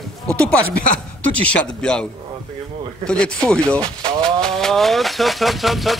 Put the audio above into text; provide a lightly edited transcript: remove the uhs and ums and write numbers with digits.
O tu patrz, tu ci siadł biały. O, to nie mój. To nie twój, no. O, co?